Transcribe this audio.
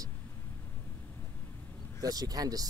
That she can just.